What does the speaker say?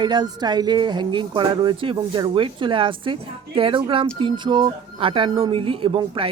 স্টাইলে হ্যাঙ্গিং করা রয়েছে এবং যার ওয়েট চলে আসছে 13 গ্রাম 358 মিলি এবং প্রাইস।